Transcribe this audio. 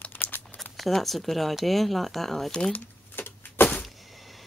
So that's a good idea, I like that idea.